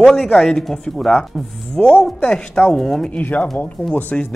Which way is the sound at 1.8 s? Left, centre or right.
Left.